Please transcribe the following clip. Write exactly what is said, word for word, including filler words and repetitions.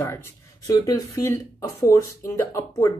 Charge. So it will feel a force in the upward.